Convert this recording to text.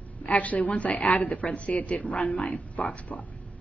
Actually, once I added the parenthesis, it did run my box plot.